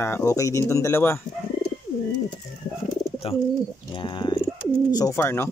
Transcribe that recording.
Okay din tong dalawa. Ito. Yan. So far, no?